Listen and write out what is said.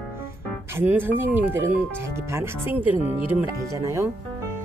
반 선생님들은 자기 반 학생들은 이름을 알잖아요.